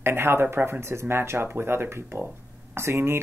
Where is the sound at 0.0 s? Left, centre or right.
Right.